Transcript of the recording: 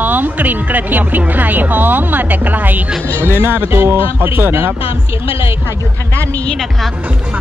อมกลิ่นกระเทียมพริกไทยหอมมาแต่ไกล วันนี้หน้าประตูคอนเสิร์ตนะครับ ตามเสียงมาเลยค่ะอยู่ทางด้านนี้นะคะ